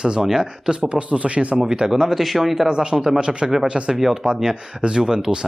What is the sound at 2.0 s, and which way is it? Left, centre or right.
Speech, centre.